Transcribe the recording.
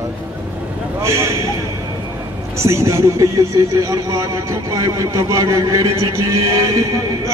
Sai da Rukayya sai ta arba da kan mahaifinta ba gangar jiki.